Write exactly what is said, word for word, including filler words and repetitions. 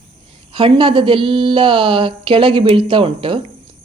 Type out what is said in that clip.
ಹಣ್ಣಾದದೆಲ್ಲ ಕೆಳಗೆ ಬೀಳ್ತಾ ಉಂಟು.